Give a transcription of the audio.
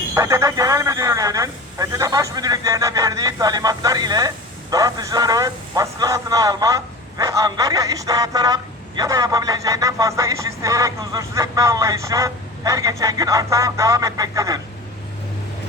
PTT Genel Müdürlüğü'nün PTT Baş Müdürlüklerine verdiği talimatlar ile dağıtıcıları baskı altına alma ve angarya iş dayatarak ya da yapabileceğinden fazla iş isteyerek huzursuz etme anlayışı her geçen gün artarak devam etmektedir.